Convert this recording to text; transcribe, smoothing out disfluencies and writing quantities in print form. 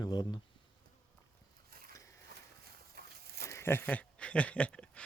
Ладно. Хе-хе.